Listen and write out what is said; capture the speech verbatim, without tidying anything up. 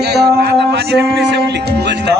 आता माझी ड्युटी संपली.